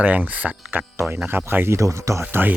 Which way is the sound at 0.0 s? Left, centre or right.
Right.